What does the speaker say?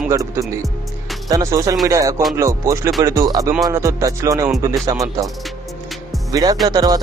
గడుపుతుంది. తన social media అకౌంట్లో పోస్టులు పెడుతూ అభిమానులతో టచ్లోనే ఉంటుంది సమంత. విడాకుల తర్వాత.